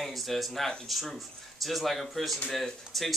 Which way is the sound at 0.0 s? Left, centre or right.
Centre.